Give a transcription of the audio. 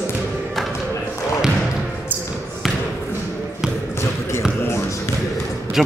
Jumper getting warm.